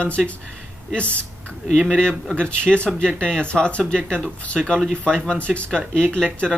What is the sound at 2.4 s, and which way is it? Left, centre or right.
Speech, centre.